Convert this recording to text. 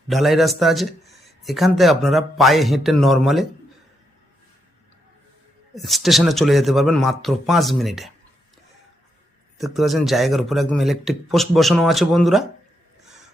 ঢালাই রাস্তা আছে। এখান থেকে আপনারা পায়ে হেঁটে নর্মালে স্টেশনে চলে যেতে পারবেন মাত্র 5 মিনিটে। দেখতে পাচ্ছেন জায়গার উপরে একদম ইলেকট্রিক পোস্ট বসানো আছে বন্ধুরা।